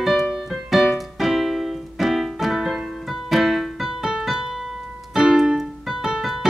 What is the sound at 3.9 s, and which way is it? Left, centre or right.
Music, centre.